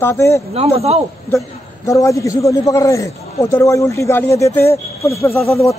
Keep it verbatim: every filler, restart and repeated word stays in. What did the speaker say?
आते हैं, नाम बताओ। दरवाजे किसी को नहीं पकड़ रहे हैं और दरवाजे उल्टी गालियां देते हैं। पुलिस प्रशासन।